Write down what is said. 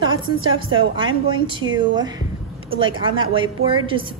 Thoughts and stuff. So I'm going to, like, on that whiteboard, just